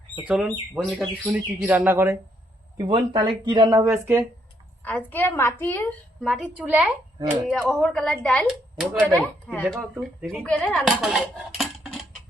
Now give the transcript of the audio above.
তো চলুন বোনের কাছে শুনি কি কি রান্না করে। কি বোন, তাহলে কি রান্না হবে আজকে? আজকে মাটির চুলায় এই অহর কালার ডাল। অহর কালার ডাল। হ্যাঁ। দেখো একটু দেখি। কুকারে রান্না করবো।